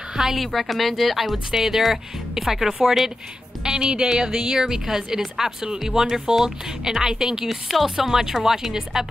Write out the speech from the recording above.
Highly recommend it. I would stay there if I could afford it any day of the year because it is absolutely wonderful. And I thank you so, so much for watching this episode.